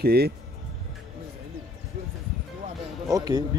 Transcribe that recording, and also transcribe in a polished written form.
Ok.